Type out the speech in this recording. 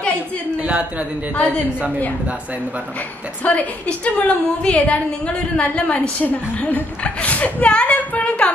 എല്ലാത്തിനും അതിന്റെ സമയമുണ്ട് ദാസ എന്ന് പറഞ്ഞ. സോറി, ഇഷ്ടമുള്ള മൂവി ഏതാണ്? നിങ്ങളൊരു നല്ല മനുഷ്യനാണ്. ഞാൻ എപ്പോഴും.